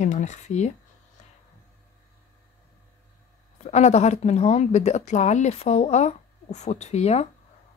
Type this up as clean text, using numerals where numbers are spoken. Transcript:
بدنا نخفيه. أنا ظهرت من هون، بدي اطلع على اللي فوقها وفوت فيها.